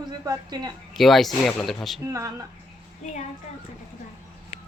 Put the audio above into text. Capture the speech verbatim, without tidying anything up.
খুঁজে পাচ্ছি না। কেউ আইসিনি আপনাদের পাশে? না না।